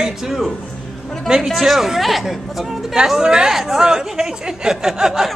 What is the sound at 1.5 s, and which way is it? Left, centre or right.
Speech, centre.